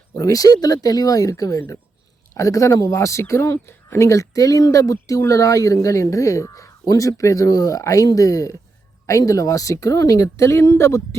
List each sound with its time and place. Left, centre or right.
0.2 s speech: left